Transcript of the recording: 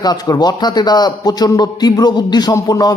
কাজ করবে। অর্থাৎ এটা প্রচণ্ড তীব্র বুদ্ধি সম্পন্ন হবে।